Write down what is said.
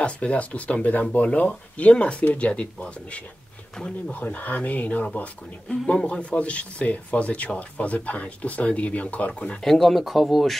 دست به دست دوستان بدن بالا، یه مسیر جدید باز می‌شه. ما نمی‌خوایم همه اینا رو باز کنیم، ما می‌خوایم فاز 3، فاز 4، فاز 5 دوستان دیگه بیان کار کنن. هنگام کاوش.